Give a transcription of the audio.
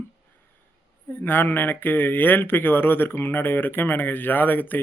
நான் எனக்கு ஏஎல்பிக்கு வருவதற்கு முன்னாடி வரைக்கும் எனக்கு ஜாதகத்தை.